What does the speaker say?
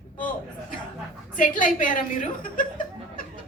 ఓ, settle అయిపోయారా మీరు?